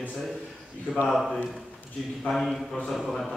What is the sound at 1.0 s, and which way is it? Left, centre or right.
Speech, centre.